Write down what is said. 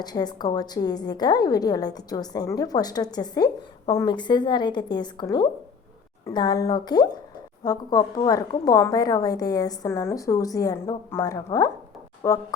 చేసుకోవచ్చు ఈజీగా. ఈ వీడియోలో అయితే చూసేయండి. ఫస్ట్ వచ్చేసి ఒక మిక్సీ జార్ అయితే తీసుకుని దానిలోకి ఒక కప్పు వరకు బొంబాయి రవ్వ అయితే వేస్తున్నాను. సూజీ అండ్ ఉప్మా రవ్వ. ఒక